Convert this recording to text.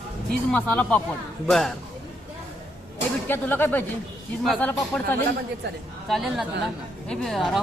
चीज मसाला पापड. बर. हे बिटक्या, तुला काय पाहिजे? चीज मसाला पापड चालेल? चालेल ना तुला? हे.